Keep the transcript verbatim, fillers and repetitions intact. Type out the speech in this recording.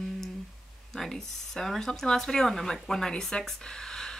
ninety-seven or something last video, and I'm like one ninety-six.